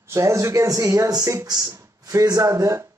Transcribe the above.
So as you can see here, 6 phases are there.